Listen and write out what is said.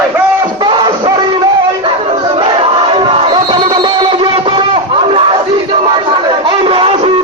রাজপথ ছাড়ি নাই। এগিয়ে চলো। আমরা আছি।